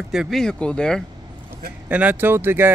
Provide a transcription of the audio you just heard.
Their vehicle there. Okay. And I told the guy.